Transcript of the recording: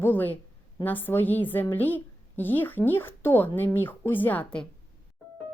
Були. На своїй землі їх ніхто не міг узяти.